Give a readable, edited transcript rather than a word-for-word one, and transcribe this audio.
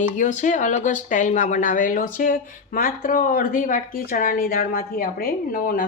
ગયો છે. અલગ જ સ્ટાઇલમાં બનાવેલો છે. માત્ર અડધી વાટકી ચણાની દાળમાંથી આપણે નવો નાસ્તો.